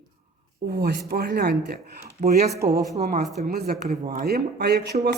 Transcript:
Ось, погляньте. Обов'язково фломастер ми закриваємо, а якщо у вас